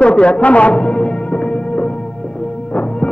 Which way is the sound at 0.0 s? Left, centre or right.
Left.